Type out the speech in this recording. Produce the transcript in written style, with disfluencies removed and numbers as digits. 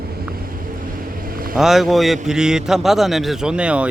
아이고, 예, 비릿한 바다 냄새 좋네요.